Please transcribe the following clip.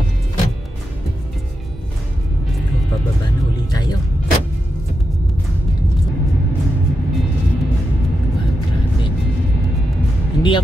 So, pababa na ulit tayo. Wow, grabe. Hindi.